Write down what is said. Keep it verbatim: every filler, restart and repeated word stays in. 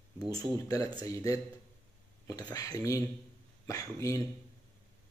بوصول ثلاث سيدات متفحمين محروقين.